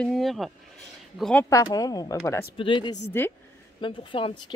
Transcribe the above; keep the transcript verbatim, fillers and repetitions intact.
Grands-parents, bon bah voilà, ça peut donner des idées, même pour faire un petit